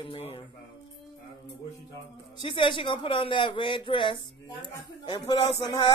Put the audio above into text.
Man. I don't know what she talking about. She said she gonna put on that red dress and put on some high.